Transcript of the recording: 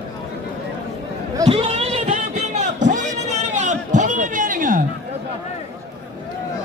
Tuyani yetalab kelinglar, qo'yini beringlar, pulini beringlar.